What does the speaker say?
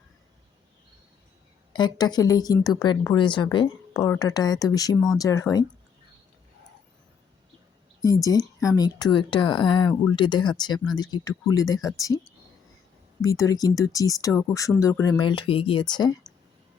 একটা খেলেই কিন্তু পেট ভরে যাবে, পরোটাটা এত বেশি মজার হয়। এই যে আমি একটু একটা উল্টে দেখাচ্ছি আপনাদেরকে, একটু খুলে দেখাচ্ছি। ভিতরে কিন্তু চিজটাও খুব সুন্দর করে মেল্ট হয়ে গিয়েছে।